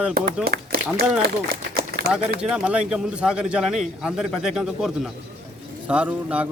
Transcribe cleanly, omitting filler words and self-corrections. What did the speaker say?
కోరుతూ అందరూ నాకు సహకరించినా మళ్ళీ ఇంకా ముందు సహకరించాలని అందరి ప్రత్యేకంగా కోరుతున్నాను. సారు నాకు.